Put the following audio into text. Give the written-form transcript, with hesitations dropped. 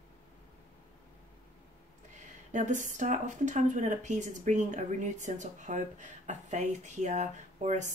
Now, the star, oftentimes when it appears, it's bringing a renewed sense of hope, a faith here, or a